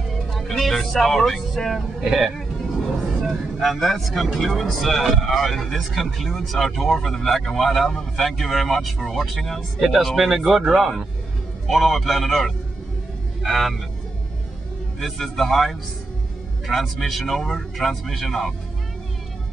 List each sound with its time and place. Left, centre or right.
0.3 s speech: centre
11.6 s speech: centre
15.0 s speech: centre